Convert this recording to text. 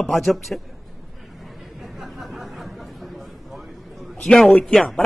ભાજપ છે, જ્યાં હોય ત્યાં.